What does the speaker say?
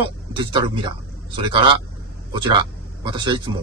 デジタルミラー、それからこちら、私はいつも